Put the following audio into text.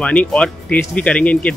और टेस्ट भी करेंगे इनके।